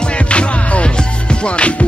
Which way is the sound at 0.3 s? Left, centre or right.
Left.